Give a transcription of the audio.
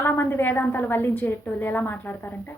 చాలామంది వేదాంతాలు వల్లించేటోళ్ళు ఎలా మాట్లాడతారంటే,